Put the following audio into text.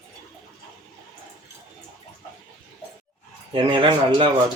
எண்ணெயெல்லாம் நல்லா.